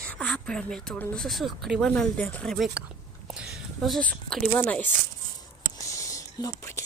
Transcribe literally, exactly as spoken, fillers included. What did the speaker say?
Ah, pero mi no se suscriban al de Rebeca. No se suscriban a ese. No, porque